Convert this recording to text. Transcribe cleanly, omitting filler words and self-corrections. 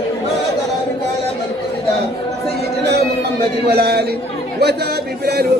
ما سلامك على من قصد سيدنا محمد والآل وتاب في.